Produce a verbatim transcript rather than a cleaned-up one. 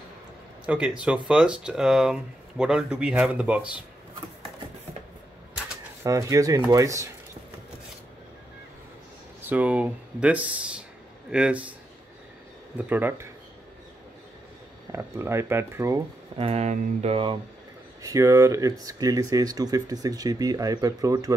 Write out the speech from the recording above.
Okay, so first, um, what all do we have in the box? Uh, here's your invoice. So this is the product, Apple iPad Pro, and uh, here it clearly says two fifty-six G B iPad Pro twelve.